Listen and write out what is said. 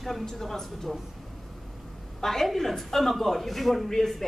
Coming to the hospital? By ambulance. Oh my God, everyone rears back.